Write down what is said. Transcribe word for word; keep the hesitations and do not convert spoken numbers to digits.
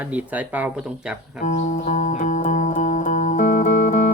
ดีดสายเปล่าบ่ต้องจับครับครับ